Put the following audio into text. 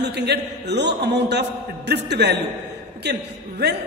You can get low amount of drift value. Okay, when